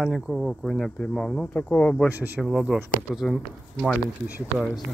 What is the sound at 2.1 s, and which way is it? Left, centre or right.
Speech, right.